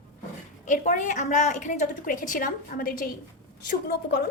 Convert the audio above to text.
এরপরে আমরা এখানে যতটুকু রেখেছিলাম আমাদের যেই শুকনো উপকরণ।